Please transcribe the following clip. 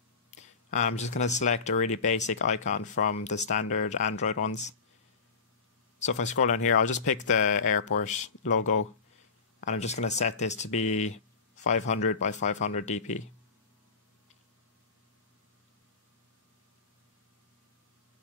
I'm just going to select a really basic icon from the standard Android ones. So if I scroll down here, I'll just pick the airport logo, and I'm just going to set this to be 500 by 500 dp.